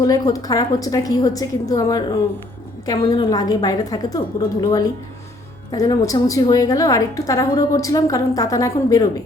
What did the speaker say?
হলে খারাপ হচ্ছে না কী হচ্ছে, কিন্তু আমার কেমন যেন লাগে, বাইরে থাকে তো পুরো ধুলোবালি, তাই জন্য মোছামুছি হয়ে গেল। আর একটু তাড়াহুড়ো করছিলাম কারণ তাতান এখন বেরোবে।